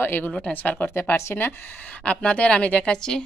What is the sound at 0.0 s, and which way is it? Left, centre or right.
Speech, left.